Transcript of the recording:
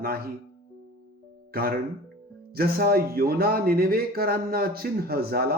नाही. कारण जसा योना निनेवेकरांना चिन्ह झाला.